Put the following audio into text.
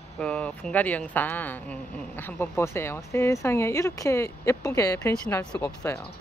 그 분갈이 영상 한번 보세요. 세상에 이렇게 예쁘게 변신할 수가 없어요.